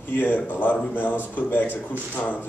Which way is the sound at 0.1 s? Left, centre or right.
Left.